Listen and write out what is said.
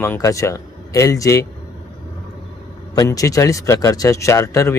क्रमांकाच्या LJ 45 प्रकारच्या charter.